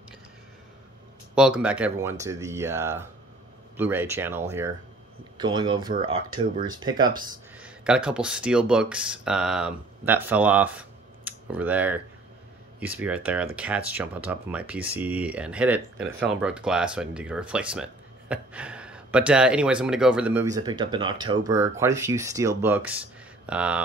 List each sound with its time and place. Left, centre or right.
1.3 s speech: centre
7.5 s speech: centre